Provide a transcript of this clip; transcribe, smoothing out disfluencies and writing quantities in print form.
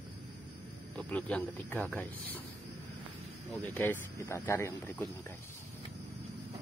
Untuk belut yang ketiga guys. Oke guys, kita cari yang berikutnya guys.